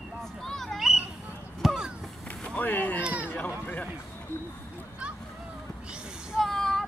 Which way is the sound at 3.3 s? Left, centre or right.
Left.